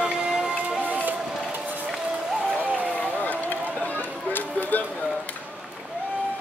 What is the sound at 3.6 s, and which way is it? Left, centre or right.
Music, right.